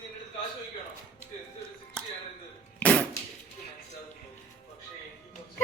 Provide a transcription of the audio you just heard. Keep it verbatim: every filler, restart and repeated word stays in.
നിന്റെ അടുത്ത് കാശ് ചോദിക്കണോ? ഇത് എന്തൊരു ശിക്ഷയാണ് ഇത്? എനിക്ക് മനസ്സിലാവുന്നു, പക്ഷേ എനിക്ക് കുറച്ച്.